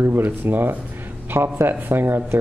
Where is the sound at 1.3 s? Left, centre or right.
Right.